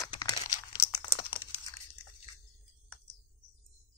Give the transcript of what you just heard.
(no speech)